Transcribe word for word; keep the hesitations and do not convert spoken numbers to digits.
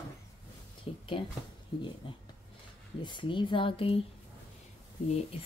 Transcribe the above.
ठीक है। ये ये स्लीव्स आ गई, ये इस।